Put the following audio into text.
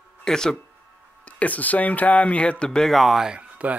It's the same time you hit the big I thing.